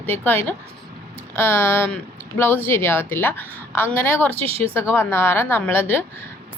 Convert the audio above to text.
അതിന് ബ്ലൗസ് ശരിയാവത്തില്ല. അങ്ങനെ കുറച്ച് ഇഷ്യൂസൊക്കെ വന്ന കാരണം നമ്മളത്.